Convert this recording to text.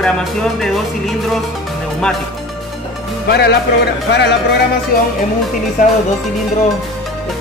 Programación de dos cilindros neumáticos. Para la programación hemos utilizado dos cilindros.